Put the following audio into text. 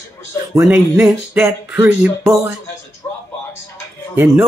When they lynched that pretty boy, and no.